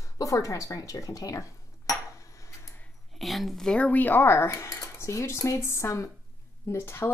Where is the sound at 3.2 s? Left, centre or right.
Centre; by 4.8 s left.